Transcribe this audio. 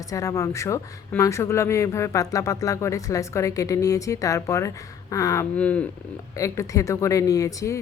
ছাড়া মাংসগুলো আমি এভাবে পাতলা পাতলা করে স্লাইস করে কেটে নিয়েছি, তারপর একটু থেতো করে নিয়েছি।